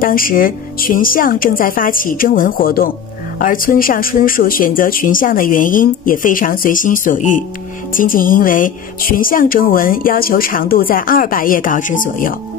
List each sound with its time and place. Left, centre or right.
0.0 s a woman's voice: left